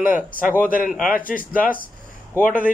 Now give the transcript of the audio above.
സഹോദരൻ ആശിഷ് ദാസ് കോടതിയിൽ.